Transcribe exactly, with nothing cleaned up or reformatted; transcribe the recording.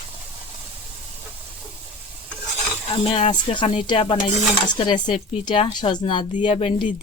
আমি আজকে খানিটা বানাই দিলাম, আজকে রেসিপিটা সজনা দিয়া ভেন্ডি।